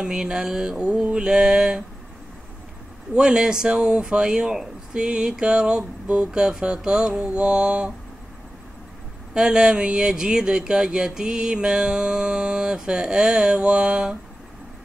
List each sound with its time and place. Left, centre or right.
0.0 s speech: centre
3.2 s speech: centre
9.3 s speech: centre